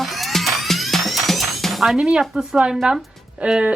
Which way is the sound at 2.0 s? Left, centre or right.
Right.